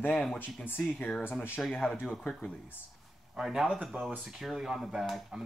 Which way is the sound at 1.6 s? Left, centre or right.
Centre.